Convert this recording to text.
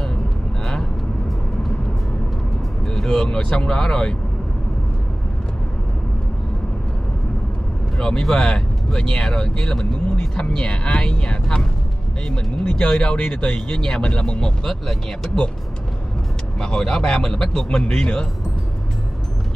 Đó, từ đường rồi xong đó rồi mới về nhà rồi cái là mình muốn đi thăm nhà ai nhà thăm, hay mình muốn đi chơi đâu đi thì tùy, chứ nhà mình là mùng 1 Tết là nhà bắt buộc. Mà hồi đó ba mình là bắt buộc mình đi nữa.